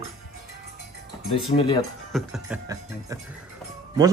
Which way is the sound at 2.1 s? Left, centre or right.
Centre.